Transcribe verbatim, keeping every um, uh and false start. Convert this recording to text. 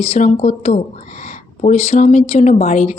পরিশ্রম করতো, পরিশ্রমের জন্য বাড়ির।